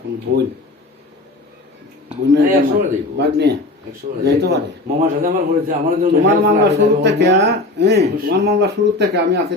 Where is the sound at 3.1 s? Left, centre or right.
Right.